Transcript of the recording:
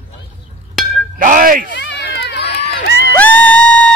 Nice!